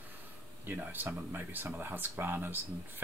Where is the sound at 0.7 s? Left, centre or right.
Right.